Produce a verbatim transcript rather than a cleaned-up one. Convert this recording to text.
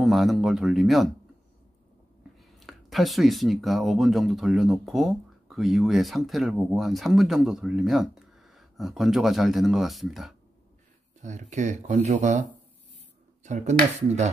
많은 걸 돌리면 탈 수 있으니까 오 분 정도 돌려놓고 그 이후에 상태를 보고 한 삼 분 정도 돌리면 건조가 잘 되는 것 같습니다. 자, 이렇게 건조가 잘 끝났습니다.